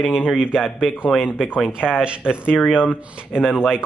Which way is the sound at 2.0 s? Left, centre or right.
Right.